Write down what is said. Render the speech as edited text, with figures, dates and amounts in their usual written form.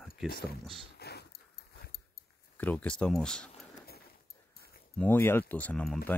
Aquí estamos. Creo que estamos muy altos en la montaña.